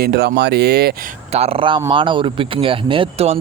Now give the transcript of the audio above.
அப்படின்ற மாதிரி தரமான ஒரு பிக்குங்க. நேற்று வந்து.